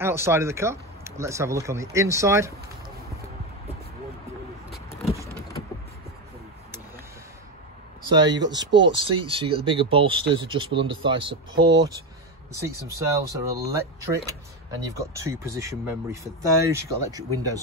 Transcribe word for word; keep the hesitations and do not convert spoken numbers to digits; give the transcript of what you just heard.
Outside of the car, let's have a look on the inside. So you've got the sports seats, you've got the bigger bolsters, adjustable under thigh support. The seats themselves are electric, and you've got two position memory for those. You've got electric windows.